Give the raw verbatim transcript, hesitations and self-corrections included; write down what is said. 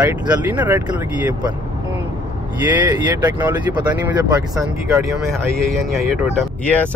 Light जल रही ना रेड कलर की ये ऊपर, ये ये टेक्नोलॉजी पता नहीं मुझे पाकिस्तान की गाड़ियों में आई है या नहीं आई है टोयोटा। ये ऐसा।